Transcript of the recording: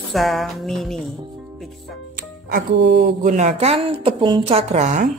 Pizza mini. Pizza. Aku gunakan tepung cakra.